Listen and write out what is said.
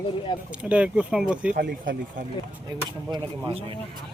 এটা 21 নম্বর সিট। খালি খালি খালি। 21 নম্বরে নাকি মাছ হয়নি।